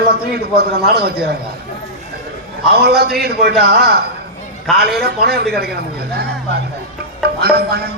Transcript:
எல்லாம் தூக்கிட்டு போறதுக்கு நாடகம் வச்சுக்கிறாங்க. அவங்கெல்லாம் தூக்கிட்டு போயிட்டா காலையில பணம் எப்படி கிடைக்கும் நமக்கு? பணம் பணம்.